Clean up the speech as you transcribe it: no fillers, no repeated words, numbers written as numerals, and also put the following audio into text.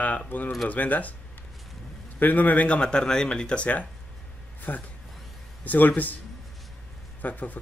Ponernos las vendas. Espero no me venga a matar nadie, maldita sea. Fuck. Ese golpe es... Fuck, fuck, fuck.